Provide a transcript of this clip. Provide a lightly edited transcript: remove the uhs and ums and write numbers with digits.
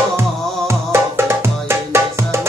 الخافقين.